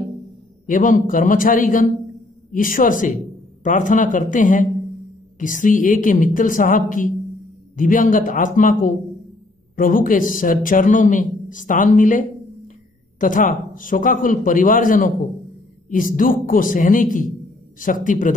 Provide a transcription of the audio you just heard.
एवं कर्मचारीगण ईश्वर से प्रार्थना करते हैं कि श्री ए.के. मित्तल साहब की दिव्यांगत आत्मा को प्रभु के चरणों में स्थान मिले तथा शोकाकुल परिवारजनों को इस दुख को सहने की शक्ति प्रदान।